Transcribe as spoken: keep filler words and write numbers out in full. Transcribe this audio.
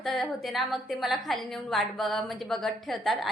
होते ना, मग ते मला खाली नेऊन वाट बघ म्हणजे बघत ठेवतात.